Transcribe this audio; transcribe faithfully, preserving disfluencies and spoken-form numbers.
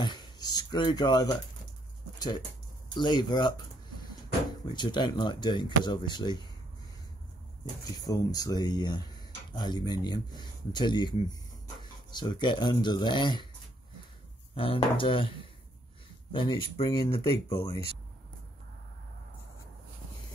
Screwdriver to lever up, which I don't like doing because obviously it deforms the uh, aluminium until you can sort of get under there, and uh, then it's bringing the big boys.